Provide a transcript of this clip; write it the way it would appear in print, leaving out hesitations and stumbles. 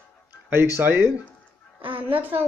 Are you excited? Not for.